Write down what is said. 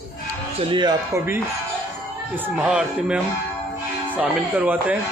चलिए आपको भी इस महाआरती में हम शामिल करवाते हैं।